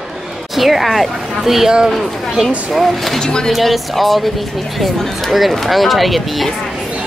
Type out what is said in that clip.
Here at the pin store, we noticed all of these new pins. I'm gonna try to get these.